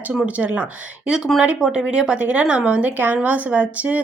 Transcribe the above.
முடிச்சிடலாம். இதுக்கு முன்னாடி போட்ட வீடியோ பார்த்திங்கன்னா நம்ம வந்து கேன்வாஸ் வச்சு.